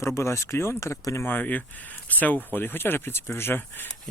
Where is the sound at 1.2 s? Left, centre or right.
Left.